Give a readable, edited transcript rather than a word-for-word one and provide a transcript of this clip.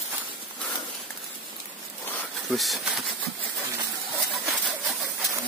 Terus.